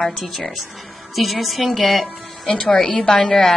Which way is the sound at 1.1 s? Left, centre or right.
Centre.